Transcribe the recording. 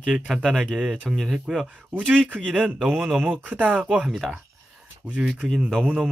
이렇게 간단하게 정리를 했고요. 우주의 크기는 너무너무 크다고 합니다. 우주의 크기는 너무너무.